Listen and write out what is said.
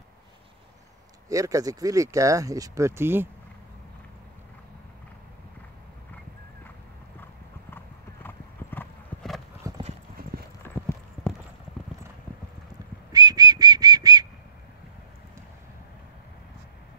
Érkezik Vilike és Pöti.